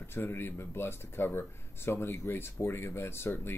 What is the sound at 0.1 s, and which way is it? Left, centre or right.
Speech, left.